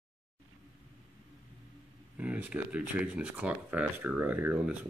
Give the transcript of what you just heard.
I just got through changing this clock faster right here on this.